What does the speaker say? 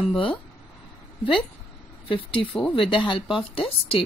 Number with 54 with the help of this table.